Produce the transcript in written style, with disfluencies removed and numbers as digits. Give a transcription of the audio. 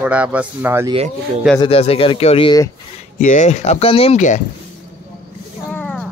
थोड़ा बस नहा लिए जैसे तैसे करके। और ये आपका नेम क्या है?